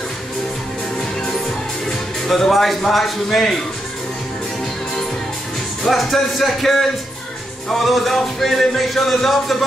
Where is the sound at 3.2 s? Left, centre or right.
Centre.